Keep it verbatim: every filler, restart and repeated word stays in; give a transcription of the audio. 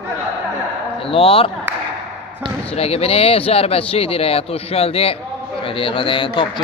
Elnur rəqibini zərbəsi dirəyə tuş gəldi. Şəriyə dəyən top.